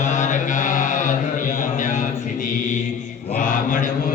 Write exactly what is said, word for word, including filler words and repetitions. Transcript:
Dwarkadhish Vaman.